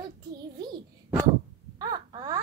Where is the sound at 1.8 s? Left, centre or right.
Centre.